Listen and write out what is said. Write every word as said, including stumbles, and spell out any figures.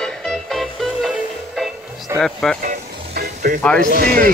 Steffe. Ice.